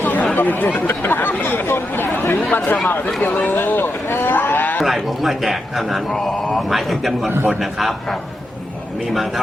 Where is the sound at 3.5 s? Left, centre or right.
Left.